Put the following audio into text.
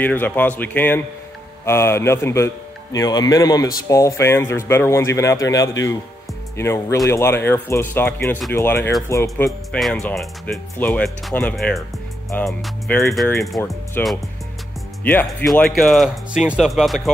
I possibly can. Nothing but, you know, a minimum is Spall fans. There's better ones even out there now that do, you know, really a lot of airflow, stock units that do a lot of airflow. Put fans on it that flow a ton of air. Very, very important. So yeah, if you like seeing stuff about the car,